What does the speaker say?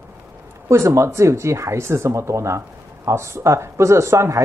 为什么自由基还是这么多呢？不是酸还。